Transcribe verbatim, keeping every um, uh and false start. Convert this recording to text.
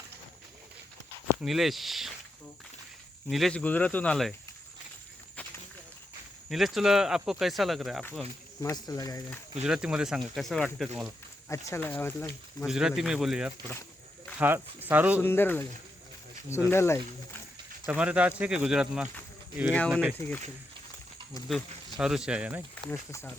निलेश, निलेश गुजरातून आलाय. निलेश, तुला आपको कैसा लग रहा है? आप मस्त लगा इधर. गुजरातीमध्ये सांगा, कसं वाटतं तुम्हाला? अच्छा लगा, मतलब मस्त. गुजराती में बोलिए यार थोड़ा. હા, સારું. સુંદર लगा, સુંદર લાગ્યું. તમારે તો આ છે કે ગુજરાતમાં એવી રીતના કંઈ? આવું નથી કે. બધું સારું છે અહીંયા, નહીં? મસ્ત, સારું.